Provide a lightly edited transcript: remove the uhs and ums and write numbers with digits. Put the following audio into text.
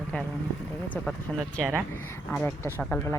কারণে। দেখেছো কত সুন্দর চেহারা। আর একটা সকালবেলা।